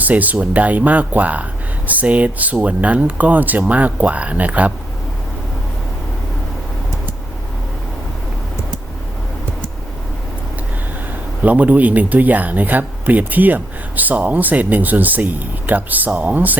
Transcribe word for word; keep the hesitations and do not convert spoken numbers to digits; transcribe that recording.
เศษส่วนใดมากกว่า เศษส่วนนั้นก็จะมากกว่านะครับ ลองมาดูอีกหนึ่งตัวอย่างนะครับ เปรียบเทียบ สอง เศษหนึ่งส่วนสี่ กับ สอง เศ